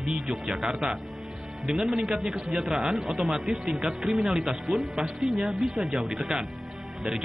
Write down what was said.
Di Yogyakarta. Dengan meningkatnya kesejahteraan, otomatis tingkat kriminalitas pun pastinya bisa jauh ditekan. Dari